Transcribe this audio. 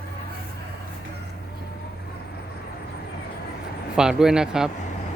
ฝากด้วยนะครับ